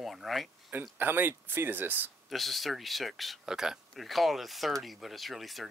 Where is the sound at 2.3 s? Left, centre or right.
Centre.